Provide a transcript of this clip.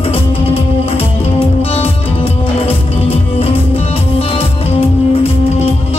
(no speech)